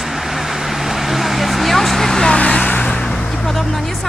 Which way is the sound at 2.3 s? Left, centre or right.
Left.